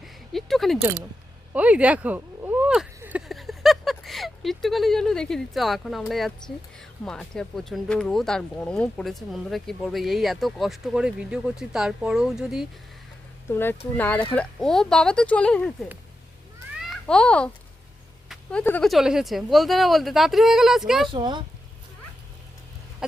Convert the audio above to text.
একটুখানির জন্য। ওই দেখো, ও একটুখানির জন্য দেখিয়ে দিচ্ছ। এখন আমরা যাচ্ছি মাঠে, প্রচণ্ড রোদ আর গরমও পড়েছে বন্ধুরা, কি বলবো। এই এত কষ্ট করে ভিডিও করছি, তারপরেও যদি তোমরা একটু না দেখালে। ও বাবা তো চলে এসেছে, ও ওই তো তোকে চলে এসেছে, বলতে না বলতে তাড়াতাড়ি হয়ে গেল আজকে।